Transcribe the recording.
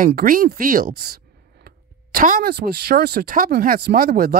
And green fields. Thomas was sure Sir Topham Hatt's mother would